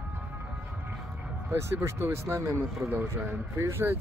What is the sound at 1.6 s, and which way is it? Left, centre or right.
Speech, right.